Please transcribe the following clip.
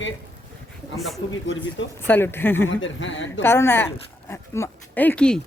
আমরা খুবই গর্বিত। স্যালুট। আমাদের, হ্যাঁ, একদম। কারণ এই কি?